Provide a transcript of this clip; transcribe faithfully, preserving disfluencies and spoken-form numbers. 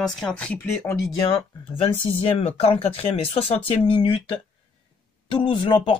Inscrit un triplé en Ligue un, vingt-sixième, quarante-quatrième et soixantième minute. Toulouse l'emporte.